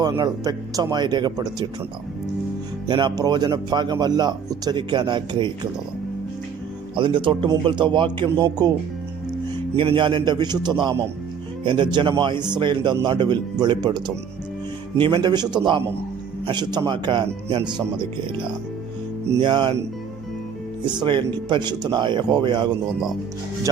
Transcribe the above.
വ്യക്തമായി രേഖപ്പെടുത്തിയിട്ടുണ്ട്. ഞാൻ ആ പ്രവചന ഭാഗമല്ല ഉദ്ധരിക്കാൻ ആഗ്രഹിക്കുന്നത്. അതിന്റെ തൊട്ട് മുമ്പിലത്തെ വാക്യം നോക്കൂ. ഇങ്ങനെ ഞാൻ എന്റെ വിശുദ്ധ നാമം എന്റെ ജനമായ ഇസ്രയേലിന്റെ നടുവിൽ വെളിപ്പെടുത്തും. ഇനിയും എന്റെ വിശുദ്ധ നാമം അശുദ്ധമാക്കാൻ ഞാൻ സമ്മതിക്കുകയില്ല. ഞാൻ ഇസ്രയേലിൽ പരിശുദ്ധനായ യഹോവയാകുന്നുവെന്ന്.